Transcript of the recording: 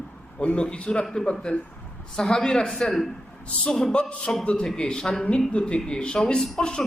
অন্য কিছু রাখতে পারতেন। সাহাবী রাখছেন সোহবত শব্দ থেকে, সান্নিধ্য থেকে, সংস্পর্শ।